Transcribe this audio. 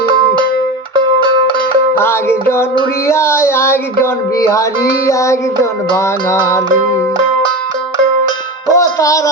একজন উড়িয়া, একজন বিহারি, একজন বাঙালি। ও তারা।